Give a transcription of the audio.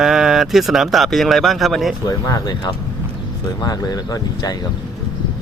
ที่สนามตาเป็นอย่างไรบ้างครับวันนี้ สวยมากเลยครับ สวยมากเลยแล้วก็ดีใจกับ